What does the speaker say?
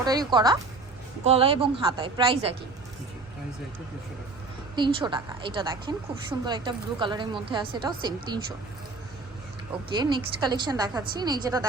Embroidery করা গলা এবং হাতায়। প্রাইস একই? জি, প্রাইস একই, 300 টাকা। 300 টাকা। এটা দেখেন, খুব সুন্দর একটা ব্লু কালারের মধ্যে আছে, এটাও সেম 300। ওকে, নেক্সট কালেকশন দেখাচ্ছি। এই যেটা।